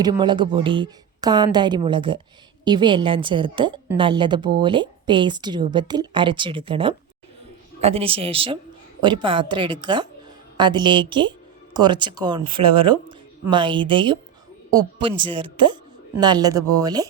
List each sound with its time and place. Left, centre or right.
0.0 s a woman's voice: centre